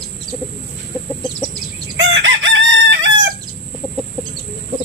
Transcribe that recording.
(no speech)